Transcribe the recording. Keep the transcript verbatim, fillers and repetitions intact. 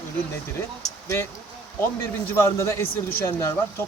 Ölü ne diri ve on bir bin civarında da esir düşenler var.